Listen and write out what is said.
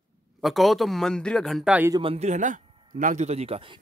और कहो तो मंदिर का घंटा, ये जो मंदिर है ना नाग देवता जी का,